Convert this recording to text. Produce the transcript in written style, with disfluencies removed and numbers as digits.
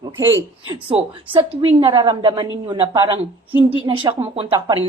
Okay, so sa tuwing nararamdaman ninyo na parang hindi na siya kumukontak, parang